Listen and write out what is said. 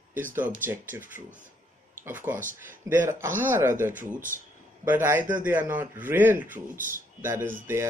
is the objective truth. Of course, there are other truths, but either they are not real truths, that is, they